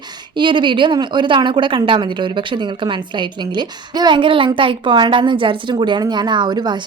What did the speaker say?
ഈ ഒരു വീഡിയോ നമ്മൾ ഒരു തവണ കൂടെ കണ്ടാൽ മതി, ഒരു പക്ഷേ നിങ്ങൾക്ക് മനസ്സിലായിട്ടില്ലെങ്കിൽ. ഇത് ഭയങ്കര ലെങ്ത് ആയി പോകണ്ടെന്ന് വിചാരിച്ചിട്ടും കൂടിയാണ് ഞാൻ ആ ഒരു ഭാഷ.